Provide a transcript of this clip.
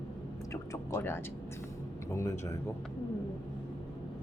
쪽쪽거려 아직도. 먹는 줄 알고? 음.